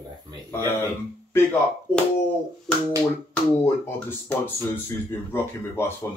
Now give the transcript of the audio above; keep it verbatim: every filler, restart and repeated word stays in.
Life, mate. You get me? Um, big up all, all, all of the sponsors who's been rocking with us from